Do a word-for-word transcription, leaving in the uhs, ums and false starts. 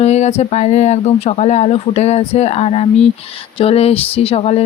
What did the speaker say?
হয়ে গেছে, বাইরে একদম সকালে আলো ফুটে গেছে, আর আমি চলে এসেছি সকালে।